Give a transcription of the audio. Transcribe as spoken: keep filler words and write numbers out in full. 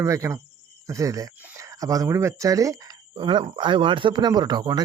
വെക്കണം, മനസ്സിലായില്ലേ? അപ്പോൾ അതും കൂടി വെച്ചാൽ നിങ്ങളെ വാട്സപ്പ് നമ്പർ കേട്ടോ, കോൺടാക്ട്.